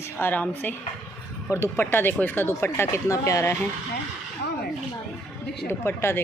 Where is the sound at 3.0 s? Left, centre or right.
Left.